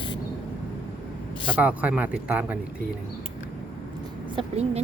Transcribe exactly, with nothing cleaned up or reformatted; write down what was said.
แล้วก็ค่อยมาติดตามกันอีกทีหนึ่ง สปริงกัน